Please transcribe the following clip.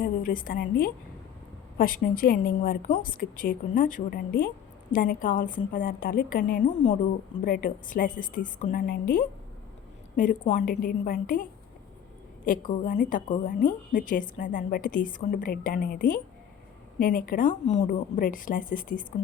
వివరిస్తానండి. First నుంచి ending వరకు skip చేయకుండా చూడండి. దానికి కావాల్సిన పదార్థాలు ఇక్కడ నేను 3 బ్రెడ్ స్లైసెస్ తీసుకున్నానండి. మీరు క్వాంటిటీని బట్టి ఎక్కువ కానీ తక్కువ కానీ మీరు చేసుకునే దాన్ని బట్టి తీసుకోండి బ్రెడ్ అనేది. నేను ఇక్కడ 3 బ్రెడ్ స్లైసెస్ తీసుకున్నాను.